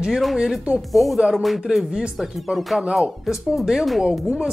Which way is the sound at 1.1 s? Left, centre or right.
Centre.